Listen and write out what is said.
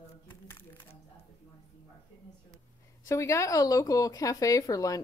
So we got a local cafe for lunch.